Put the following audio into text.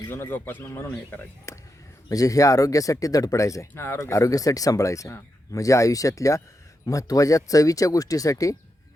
जुनं जोपासणं म्हणून हे करायचं. म्हणजे हे आरोग्यासाठी धडपडायचं आहे. हा, आरोग्य. आरोग्यासाठी सांभाळायचं आहे. म्हणजे आयुष्यातल्या महत्त्वाच्या चवीच्या गोष्टीसाठी.